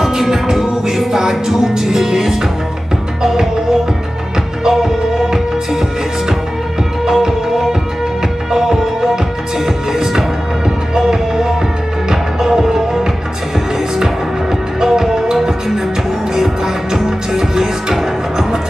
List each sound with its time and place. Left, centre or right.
0.0 s music: centre
4.6 s music: centre
7.1 s music: centre
11.0 s music: centre
14.8 s music: centre
16.3 s music: centre